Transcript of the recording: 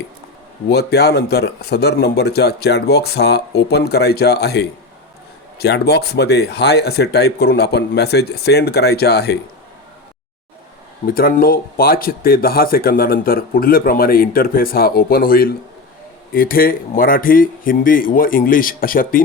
व त्यानंतर सदर नंबरचा चॅटबॉक्स हा ओपन करायचा आहे. चॅटबॉक्समध्ये हाय असे टाईप करून आपण मेसेज सेंड करायचा आहे. मित्रांनो, 5 ते 10 सेकंदानंतर पुढीलप्रमाणे इंटरफेस हा ओपन होईल. येथे मराठी, हिंदी व इंग्लिश अशा तीन.